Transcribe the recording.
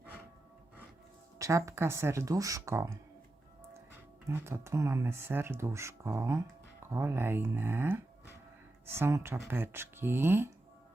Czapka serduszko. No to tu mamy serduszko. Kolejne. Są czapeczki.